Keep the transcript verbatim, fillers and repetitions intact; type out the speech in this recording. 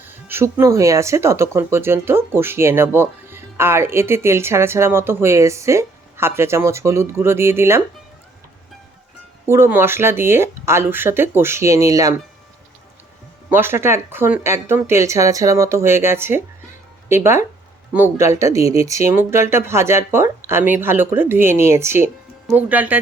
শুকনো হয়ে আসে ততক্ষণ পর্যন্ত কষিয়ে নেব। আর এতে তেল ছাড়া ছাড়া মতো হয়ে এসছে। হাফ চা চামচ হলুদ গুঁড়ো দিয়ে দিলাম। পুরো মশলা দিয়ে আলুর সাথে কষিয়ে নিলাম। মশলাটা এখন একদম তেল ছাড়া ছাড়া মতো হয়ে গেছে। এবার মুগ ডালটা দিয়ে দিচ্ছি। মুগ ডালটা ভাজার পর আমি ভালো করে ধুয়ে নিয়েছি। মুগ ডালটা।